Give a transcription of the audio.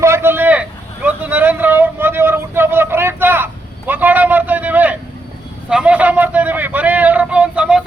ಭಾಗದಲ್ಲಿ ಇವತ್ತು ನರೇಂದ್ರ ಮೋದಿ ಅವರ ಹುಟ್ಟುಹಬ್ಬದ ಪ್ರಯುಕ್ತ ಪಕೋಡ ಮಾಡ್ತಾ ಇದೀವಿ, ಸಮೋಸ ಮಾಡ್ತಾ ಇದೀವಿ. ಬರೀ 2 ರೂಪಾಯಿ ಒಂದು ಸಮೋಸ.